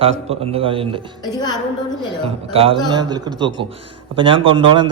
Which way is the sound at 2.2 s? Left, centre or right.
Centre.